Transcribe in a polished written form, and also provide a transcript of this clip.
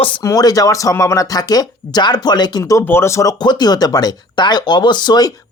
মরে যাওয়ার সম্ভাবনা থাকে, যার ফলে কিন্তু বড়সড় ক্ষতি হতে পারে। তাই অবশ্যই।